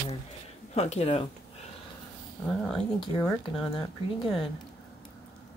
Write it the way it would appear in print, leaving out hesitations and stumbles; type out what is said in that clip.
Huh, kiddo? Well, I think you're working on that pretty good.